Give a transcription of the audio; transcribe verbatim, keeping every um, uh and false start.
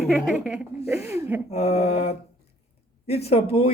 Uh, it's a boy.